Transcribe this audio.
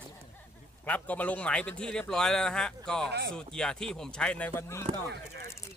ครับก็มาลงหมายเป็นที่เรียบร้อยแล้วนะฮะ ก็สูตรเหยื่อที่ผมใช้ในวันนี้ก็